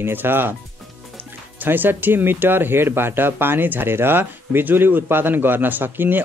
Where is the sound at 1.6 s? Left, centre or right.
Right.